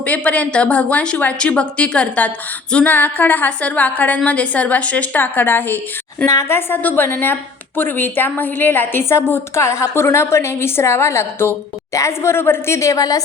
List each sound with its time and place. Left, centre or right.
0.0 s a woman's voice: centre
6.2 s a woman's voice: left
6.6 s a woman's voice: left